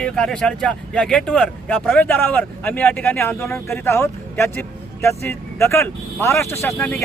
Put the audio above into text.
कार्यशाळेच्या या गेटवर, या प्रवेशद्वारावर आम्ही या ठिकाणी आंदोलन करीत आहोत. त्याची दखल महाराष्ट्र शासनाने.